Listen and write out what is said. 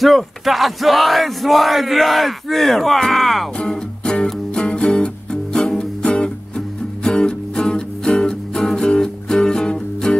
Eins, zwei, drei, vier. Wow!